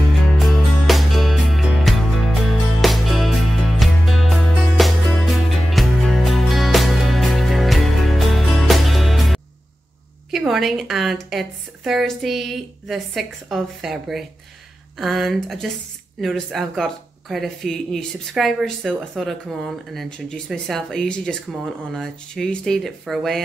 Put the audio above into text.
Good morning, and it's Thursday the 6th of February, and I just noticed I've got quite a few new subscribers, so I thought I'd come on and introduce myself. I usually just come on a Tuesday for a weigh.